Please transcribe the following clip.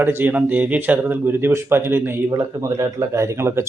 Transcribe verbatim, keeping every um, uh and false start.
ചെയ്യണം. ദേവീക്ഷേത്രത്തിൽ ഗുരുതി പുഷ്പാഞ്ജലി, നെയ്വിളക്ക് മുതലായിട്ടുള്ള കാര്യങ്ങളൊക്കെ.